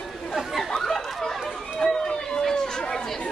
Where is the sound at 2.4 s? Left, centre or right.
Centre.